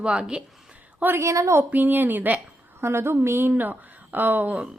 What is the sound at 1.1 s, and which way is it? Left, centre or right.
Speech, right.